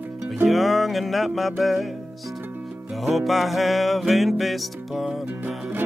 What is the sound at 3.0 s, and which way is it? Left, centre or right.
Music, centre.